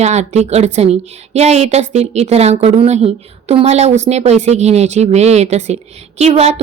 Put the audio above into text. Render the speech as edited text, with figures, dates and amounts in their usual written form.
आर्थिक अडचणी या येत असतील, इतरांकडूनही तुम्हाला उसने पैसे घेण्याची वेळ येत असेल किंवा.